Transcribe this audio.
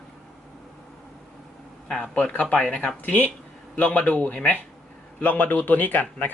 เปิดเข้าไปนะครับ ทีนี้ลองมาดูเห็นไหม ลองมาดูตัวนี้กันนะ